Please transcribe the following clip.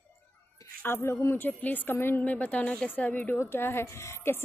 आप लोग मुझे प्लीज़ कमेंट में बताना कैसा वीडियो क्या है, कैसे।